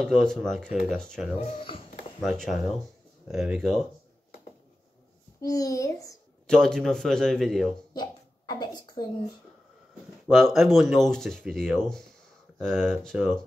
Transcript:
Go to my Kurgast channel. My channel. There we go. Yes. Do you want to do my first ever video? Yep. I bet it's cringe. Well, everyone knows this video. So.